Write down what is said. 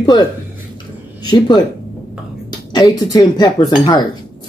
She put 8 to 10 peppers in hers.